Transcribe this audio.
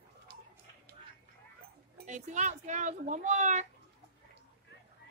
Hey, 2 outs, girls. One more.